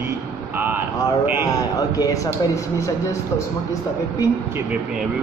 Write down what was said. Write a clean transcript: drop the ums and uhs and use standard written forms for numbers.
Alright, okay, sampai di sini saja. Stop smoking, stop vaping. Keep vaping everywhere.